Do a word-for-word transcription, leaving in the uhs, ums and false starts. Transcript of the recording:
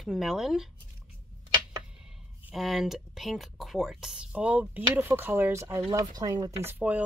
Melon and Pink Quartz. All beautiful colors. I love playing with these foils.